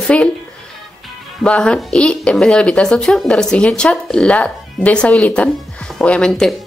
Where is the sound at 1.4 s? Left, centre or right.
Centre.